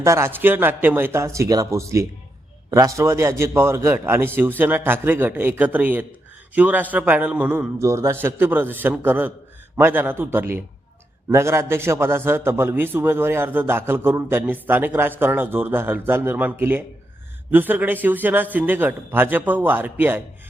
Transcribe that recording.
यंदा राजकीय नाट्यमयता शिगेला पोहोचली आहे. राष्ट्रवादी अजित पवार गट आणि शिवसेना ठाकरे गट एकत्र येत शिवराष्ट्र पॅनल म्हणून जोरदार शक्ती प्रदर्शन करत मैदानात उतरली आहे. नगराध्यक्ष पदासह तब्बल 20 उमेदवारी अर्ज दाखल करून त्यांनी स्थानिक राजकारणात जोरदार हालचाल निर्माण केली आहे. दुसरीकडे शिवसेना शिंदे गट, भाजप व RPI.